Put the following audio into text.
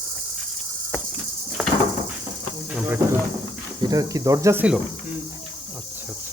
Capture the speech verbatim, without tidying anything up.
আমরা একটু, এটা কি দরজা ছিল? আচ্ছা আচ্ছা।